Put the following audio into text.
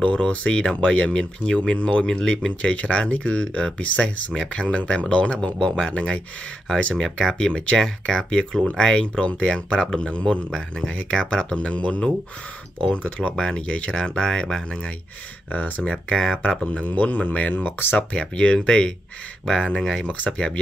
ដូររស៊ីដើម្បីឲ្យមានភ្ញៀវមានម៉ួយមានលីបមានជ័យច្រើននេះគឺពិសេសសម្រាប់ខាងនឹងតែម្ដងណាបងបងបាទហ្នឹងហើយ។ ហើយសម្រាប់ការពារម្ចាស់ការពារខ្លួនឯងព្រមទាំងប្រាប់ដំណឹងមុនបាទហ្នឹងហើយ។ ហើយការប្រាប់ដំណឹងមុននោះបងអូនក៏ធ្លាប់បាននិយាយច្រើនដែរបាទហ្នឹងហើយ។ សម្រាប់ការប្រាប់ដំណឹងមុនមិនមែនមកខ្សឹបប្រាប់យើងទេបាទហ្នឹងហើយ មកខ្សឹបប្រាប់។